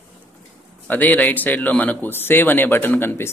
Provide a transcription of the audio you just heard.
అదే రైట్ సైడ్లో మనకు సేవ్ అనే బటన్ కనిపిస్తుంది.